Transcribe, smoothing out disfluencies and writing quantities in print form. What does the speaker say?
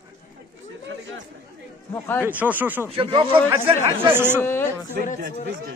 شوف شوف شوف. شوف، وقف حسن، حسن. شوف، شوف.